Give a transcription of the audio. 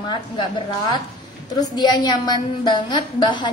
Nggak berat. Terus dia nyaman banget, bahan.